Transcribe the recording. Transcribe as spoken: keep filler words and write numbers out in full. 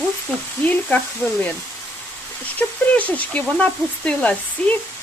Капусту кілька хвилин, щоб трішечки вона пустила сік.